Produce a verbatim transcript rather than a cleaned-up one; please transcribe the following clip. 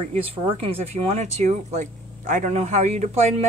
Use for workings if you wanted to. Like, I don't know how you'd apply